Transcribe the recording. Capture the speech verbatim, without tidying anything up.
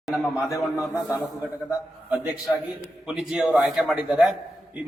ನಮ್ಮ ಮಾದೇವಣ್ಣವ್ರನ್ನ ತಾಲೂಕು ಘಟಕದ ಅಧ್ಯಕ್ಷರಾಗಿ ಪುನಿಜಿ ಅವರು ಆಯ್ಕೆ ಮಾಡಿದ್ದಾರೆ. ಈ.